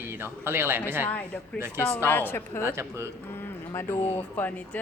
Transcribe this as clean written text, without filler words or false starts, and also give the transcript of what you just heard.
เนาะเขาเรียกอะไรไม่ใช่ The Crystal ราชพฤกษ์ ราชพฤกษ์ มาดูเฟอร์นิเจ